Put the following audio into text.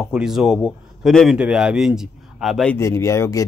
Obukwakkulizo obwo. So n'ebintu ebirala bingi Biden byayogedde.